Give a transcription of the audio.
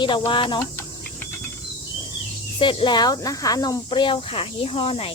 เราว่าเนาะ เสร็จแล้วนะคะ นมเปรี้ยวค่ะ ยี่ห้อไหน